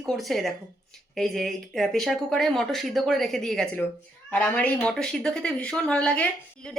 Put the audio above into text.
করছে দেখো, এই যে প্রেশার কুকারে মটর সিদ্ধ করে রেখে দিয়ে গেছিলো। আর আমার এই মটর সিদ্ধ খেতে ভীষণ ভালো লাগে।